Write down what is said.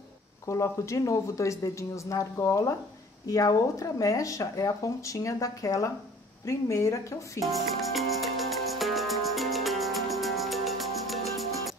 Coloco de novo dois dedinhos na argola e a outra mecha é a pontinha daquela primeira que eu fiz.